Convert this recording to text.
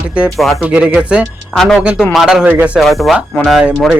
মাটিতে হাঁটু গেড়ে গেছে। আর ও কিন্তু মার্ডার হয়ে গেছে, হয়তোবা মনে হয় মরে।